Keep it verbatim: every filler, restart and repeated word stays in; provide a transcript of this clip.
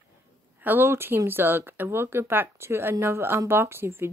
Hello Team Zug, and welcome back to another unboxing video.